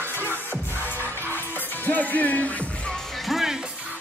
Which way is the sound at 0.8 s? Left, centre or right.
Left.